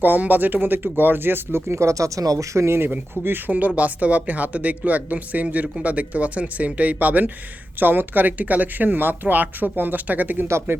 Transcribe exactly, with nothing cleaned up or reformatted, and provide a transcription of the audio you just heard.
কম বাজেটের মধ্যে একটু গর্জিয়াস লুকিং করা চাচ্ছেন, অবশ্যই নিয়ে নেবেন। খুবই সুন্দর, বাস্তবে আপনি হাতে দেখলেও একদম সেম যেরকমটা দেখতে পাচ্ছেন সেমটাই পাবেন। চমৎকার একটি কালেকশন, মাত্র আটশো পঞ্চাশ টাকাতে কিন্তু আপনি।